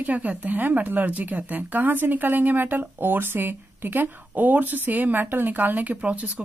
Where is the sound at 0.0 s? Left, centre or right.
Centre.